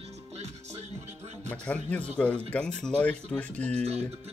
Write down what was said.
Man kann hier sogar ganz leicht durch die